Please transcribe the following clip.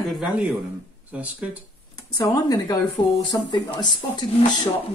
Good value on them. So that's good. So I'm going to go for something that I spotted in the shop.